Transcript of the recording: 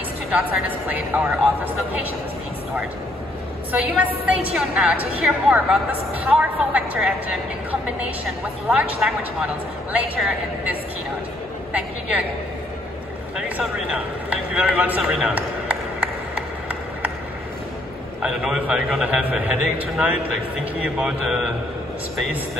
These two dots are displayed, our author's location is being stored. So you must stay tuned now to hear more about this powerful vector engine in combination with large language models later in this keynote. Thank you, Jürgen. Thanks, Sabrina. Thank you very much, Sabrina. I don't know if I'm gonna have a headache tonight, like thinking about a space.